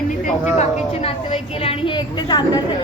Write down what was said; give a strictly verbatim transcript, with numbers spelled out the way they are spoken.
त्यांनी त्यांचे बाकीचे नातेवाईक गेले आणि हे एकटेच आमदार झाले.